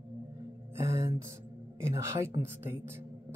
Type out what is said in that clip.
And in a heightened state,